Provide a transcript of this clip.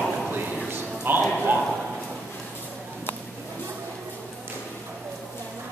Please. All walk.